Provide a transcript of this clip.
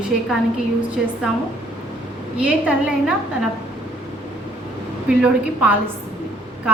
అభిషేకానికి use చేస్తాము. ఏ తల్లైనా తన పిల్లోడికి పాలిస్తుంది.